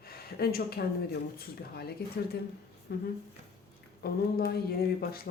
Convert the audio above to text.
En çok kendimi diyor mutsuz bir hale getirdim. Hı. Onunla yeni bir başlangıç.